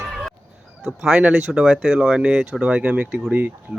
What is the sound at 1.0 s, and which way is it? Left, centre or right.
Speech, centre.